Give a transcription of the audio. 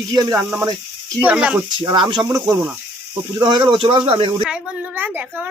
কি আমি রান্না, মানে কি রান্না করছি, আর আমি সম্পূর্ণ করবো না। ও পুজোটা হয়ে গেল, ও চলে আসবে, আমি উঠে। হাই বন্ধুরা, দেখো।